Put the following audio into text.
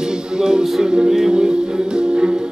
You close and be with you.